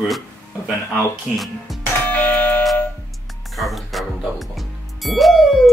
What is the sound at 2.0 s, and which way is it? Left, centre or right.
Doorbell, left.